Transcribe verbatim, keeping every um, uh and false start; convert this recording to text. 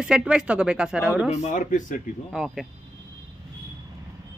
Set wise ತಗೋಬೇಕಾ sir ಅವರು? ಆರು ಪೀಸ್ ಸೆಟ್ ಇದು. ಓಕೆ.